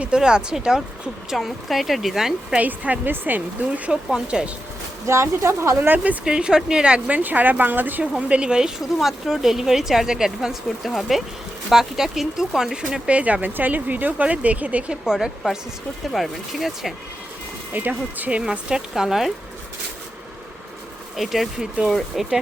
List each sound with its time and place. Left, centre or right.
0.0 s speech: centre
1.4 s speech: centre
2.6 s speech: right
3.8 s speech: centre
5.0 s speech: right
6.2 s speech: centre
7.2 s speech: right
8.3 s speech: centre
13.1 s speech: right
15.0 s speech: centre
17.7 s speech: right
18.7 s speech: centre
21.2 s speech: centre